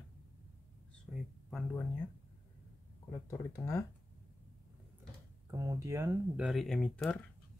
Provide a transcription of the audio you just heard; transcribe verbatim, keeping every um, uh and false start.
Sesuai panduannya, kolektor di tengah. Kemudian dari emitter.